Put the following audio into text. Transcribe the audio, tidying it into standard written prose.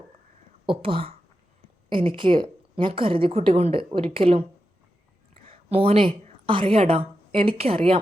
ഉപ്പ, എനിക്ക് ഞാൻ കരുതിക്കൂട്ടിക്കൊണ്ട് ഒരിക്കലും. മോനെ അറിയാടാ, എനിക്കറിയാം.